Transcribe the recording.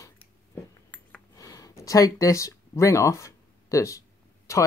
Take this ring off that's tight.